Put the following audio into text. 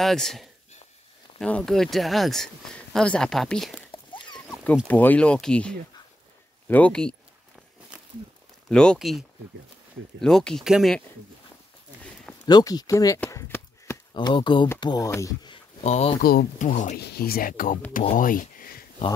Dogs. Oh, good dogs. How was that, Poppy? Good boy, Loki. Loki. Loki. Loki, come here. Loki, come here. Oh, good boy. Oh, good boy. He's a good boy.